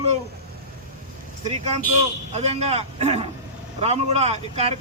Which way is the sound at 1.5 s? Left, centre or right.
Right.